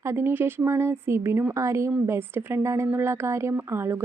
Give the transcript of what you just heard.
അതിനുശേഷമാണ് സിബിനും ആര്യയും ബെസ്റ്റ് ഫ്രണ്ടാണെന്നുള്ള കാര്യം ആളുകൾ.